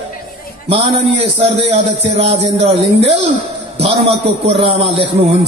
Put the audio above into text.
माननीय श्रद्धेय अध्यक्ष राजेन्द्र लिङ्गदेल धर्मको कोर्रामा लेख्नुहुन्छ।